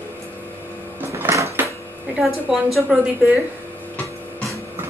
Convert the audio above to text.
এটা হচ্ছে পঞ্চপ্রদীপের।